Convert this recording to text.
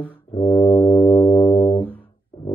(no speech)